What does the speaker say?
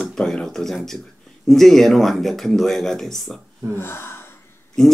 국방이라고 도장 찍고. 이제 얘는 완벽한 노예가 됐어.